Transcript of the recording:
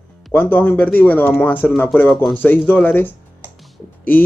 ¿Cuánto vamos a invertir? Bueno, vamos a hacer una prueba con $6 y